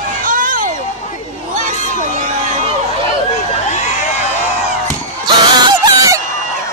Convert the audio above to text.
Oh, bless the Lord. Oh my!